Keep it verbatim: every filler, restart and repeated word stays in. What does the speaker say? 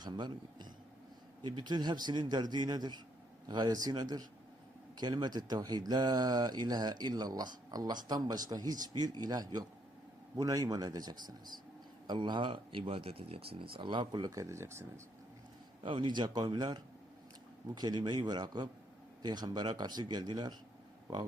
Peygamber e bütün hepsinin derdi nedir? Gayesi nedir? Kelimet-i tevhid. La ilahe illallah. Allah'tan başka hiçbir ilah yok. Buna iman edeceksiniz. Allah'a ibadet edeceksiniz. Allah'a kulluk edeceksiniz. Ya nice kavimler bu kelimeyi bırakıp peygambere karşı geldiler.